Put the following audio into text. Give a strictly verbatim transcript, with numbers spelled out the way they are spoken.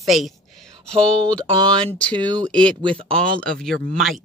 Faith. Hold on to it with all of your might.